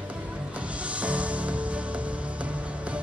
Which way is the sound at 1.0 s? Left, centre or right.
Right.